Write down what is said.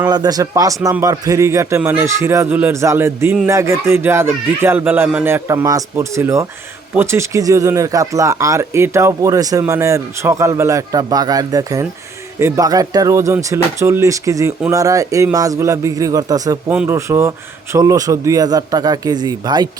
বাংলাদেশে 5 নাম্বার ফেরিঘাটে মানে সিরাজুলের জালে দিন না গেতেই রাত বিকালবেলায় মানে একটা মাছ পড়ছিল 25 কেজি ওজনের কাতলা। আর এটাও পড়েছে মানে সকালবেলা একটা বাগার। দেখেন এই বাগারটার ওজন ছিল 40 কেজি। ওনারা এই মাছগুলা বিক্রি করতেছে 1500, 1600, 2000 টাকা কেজি। ভাই।